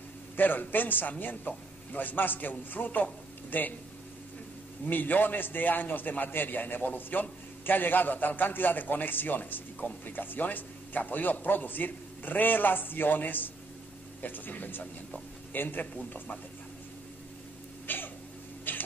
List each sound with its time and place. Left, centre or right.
0.4 s a man's voice: left
4.8 s a man's voice: left
17.8 s a sound: left